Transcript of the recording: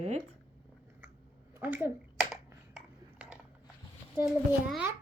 Evet. Aldım. Lihat.